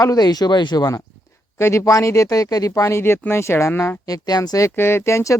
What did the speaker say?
चालू द्या हिशोबानं. कधी पाणी देत आहे, कधी पाणी देत नाही शेळ्यांना. एक त्यांचं एक त्यांच्या.